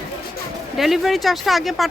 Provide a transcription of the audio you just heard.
Delivery চার্জটা আগে।